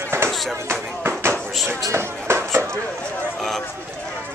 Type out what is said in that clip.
Seventh inning or sixth inning, I'm not sure.